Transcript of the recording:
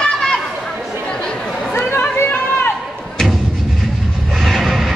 Synowie!